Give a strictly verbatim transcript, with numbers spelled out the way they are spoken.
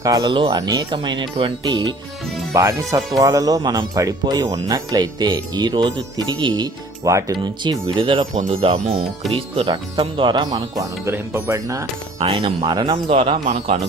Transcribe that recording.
బంధకాలలో, అనేకమైనటువంటి బానిసత్వాలలో మనం పడిపోయి ఉన్నట్లయితే, ఈరోజు తిరిగి వాటి నుంచి విడుదల పొందుదాము. క్రీస్తు రక్తం ద్వారా మనకు అనుగ్రహింపబడిన, ఆయన మరణం ద్వారా మనకు అను.